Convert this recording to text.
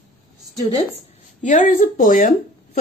Students, here is a poem for